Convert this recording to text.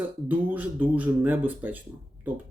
Дуже-дуже небезпечно. Тобто